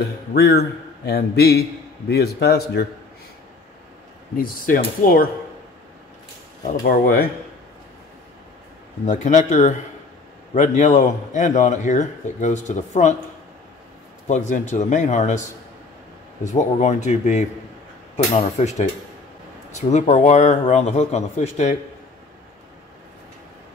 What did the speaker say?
Rear and B, B is a passenger, needs to stay on the floor, out of our way. And the connector, red and yellow end on it here, that goes to the front, plugs into the main harness, is what we're going to be putting on our fish tape. So we loop our wire around the hook on the fish tape.